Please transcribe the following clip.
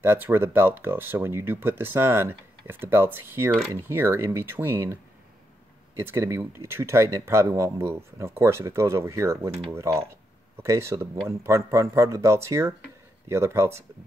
That's where the belt goes. So when you do put this on, if the belt's here and here in between, it's going to be too tight and it probably won't move. And of course, if it goes over here, it wouldn't move at all. Okay, so the one part of the belt's here, the other